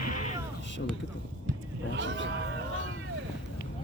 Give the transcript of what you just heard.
씨, 늦겠다.